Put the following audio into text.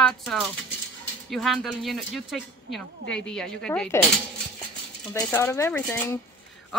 So you handle, you take, the idea, you get the idea. Perfect. Well, they thought of everything.